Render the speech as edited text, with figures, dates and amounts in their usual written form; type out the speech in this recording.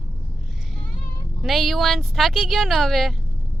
નહીં યુવાંશ, થાકી ગયો ને હવે?